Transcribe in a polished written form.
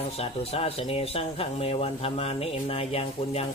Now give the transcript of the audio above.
Satthu sāsane saṅghaṃ me vandamānena yaṃ puññaṃ